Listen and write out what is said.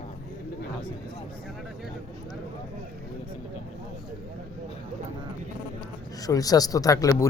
শরীর স্বাস্থ্য থাকলে।